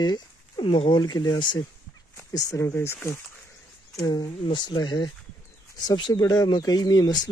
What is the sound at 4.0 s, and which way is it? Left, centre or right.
Speech, left.